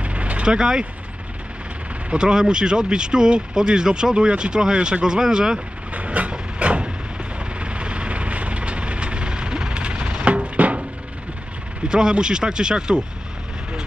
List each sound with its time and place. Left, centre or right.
0.0 s vehicle: right
0.5 s speech: centre
2.0 s speech: right
4.7 s vehicle: right
5.0 s speech: centre
5.9 s vehicle: right
11.9 s speech: right